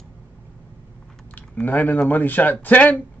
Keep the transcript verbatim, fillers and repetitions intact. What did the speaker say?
Nine in the money shot ten.